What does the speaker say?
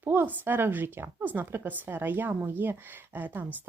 По сферах життя. Ось, наприклад, сфера я, моє, там.